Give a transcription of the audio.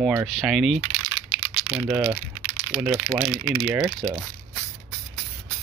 More shiny when they're flying in the air. So.